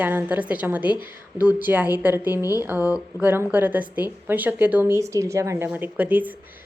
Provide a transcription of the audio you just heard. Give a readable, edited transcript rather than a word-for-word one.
त्यानंतरच त्याच्यामध्ये दूध जे आहे तर ते मी गरम करत असते. पण शक्यतो मी स्टीलच्या भांड्यामध्ये कधीच